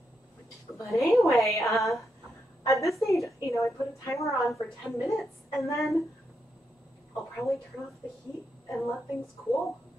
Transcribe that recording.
But anyway, at this stage, you know, I put a timer on for 10 minutes, and then I'll probably turn off the heat and let things cool.